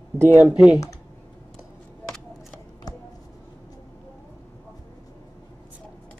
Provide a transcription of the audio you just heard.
DMP.